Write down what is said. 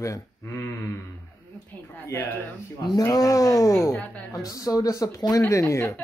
In? Paint that bedroom. She wants to paint that bedroom. No! I'm so disappointed in you.